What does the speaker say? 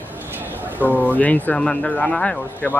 तो यहीं से हमें अंदर जाना है और उसके बाद।